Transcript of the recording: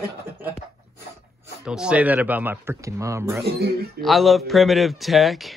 Don't say that about my freaking mom, bro. I love primitive tech.